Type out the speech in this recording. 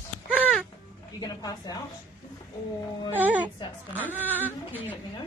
You're going to pass out or you start spinning, can you let me know?